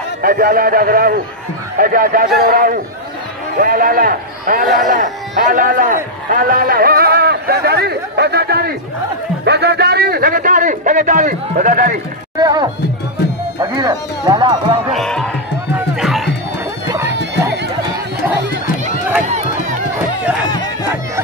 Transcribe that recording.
اجا لاڏا راهو اجا چادرو راهو وا لالا ها لالا ها لالا ها لالا زرداري زرداري زرداري لڳي تاري لڳي تاري زرداري فقير لالا غلام.